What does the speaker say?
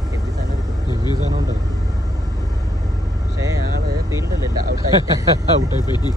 Heavy സാധനം ഉണ്ട്. പക്ഷേ ആള് ഫീൽഡിലില്ല, ഔട്ടായി. ഔട്ടായി പോയി.